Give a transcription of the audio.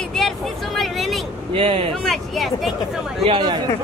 There is so much raining. Yes. So much. Yes. Thank you so much. Yeah.